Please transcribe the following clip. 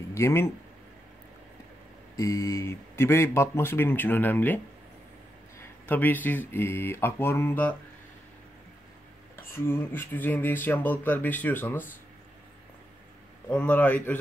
Yemin dibe batması benim için önemli. Tabii siz akvaryumda suyun üst düzeyinde yaşayan balıklar besliyorsanız onlara ait özel